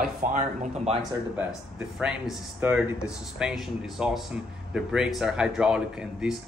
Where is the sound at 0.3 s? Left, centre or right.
Right.